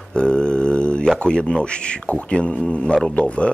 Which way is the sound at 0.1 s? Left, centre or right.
Centre.